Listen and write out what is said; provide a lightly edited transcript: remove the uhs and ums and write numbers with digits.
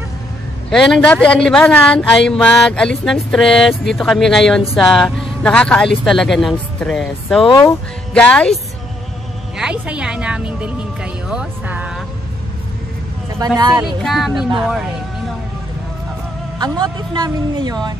Kaya nang dati ang libangan ay mag-alis ng stress. Dito kami ngayon sa nakakaalis talaga ng stress. So, guys, Guys, hayaan naming dalhin kayo sa Banal Basilica Minore. Minore, diba? Ang motif namin ngayon.